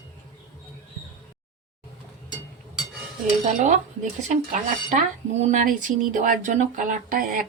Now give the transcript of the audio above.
হয়ে গেল। দেখেছেন কালারটা, নুন আর এই চিনি দেওয়ার জন্য কালারটা এক।